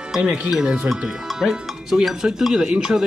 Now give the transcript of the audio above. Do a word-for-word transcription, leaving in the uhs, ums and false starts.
Heme Aquí, and then Soy Tuyo, right? So we have Soy Tuyo, the intro.